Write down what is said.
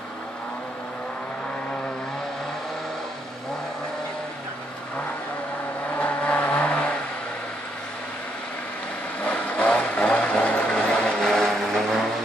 (no speech)